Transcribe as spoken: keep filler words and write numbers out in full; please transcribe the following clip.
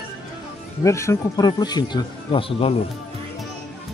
Merg și-mi cumpăr o plăcintă, lasă de lor.